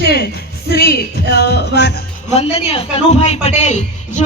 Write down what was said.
છે શ્રી વંદનીય કનુભાઈ પટેલ. જો.